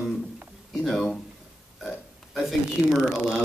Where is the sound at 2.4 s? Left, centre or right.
Centre.